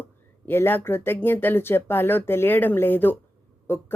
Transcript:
ఎలా కృతజ్ఞతలు చెప్పాలో తెలియడం లేదు. ఒక్క